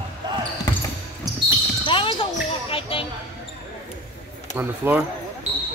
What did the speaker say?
That was a walk, I think. On the floor?